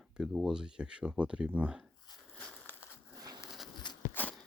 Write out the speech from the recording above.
Підвозить, якщо потрібно.